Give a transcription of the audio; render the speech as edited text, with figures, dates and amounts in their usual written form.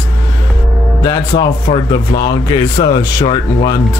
That's all for the vlog. It's a short one.